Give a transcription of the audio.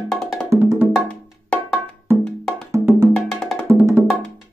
(no speech)